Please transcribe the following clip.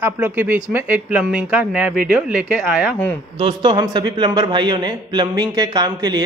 आप लोग के बीच में एक प्लम्बिंग का नया वीडियो लेके आया हूं। दोस्तों, हम सभी प्लम्बर भाइयों ने प्लम्बिंग के काम के लिए।